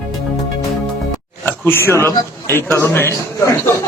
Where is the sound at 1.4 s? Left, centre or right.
Left.